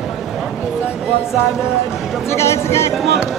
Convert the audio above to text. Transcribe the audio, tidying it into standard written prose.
Come on, Simon. It's okay, it's okay, come on.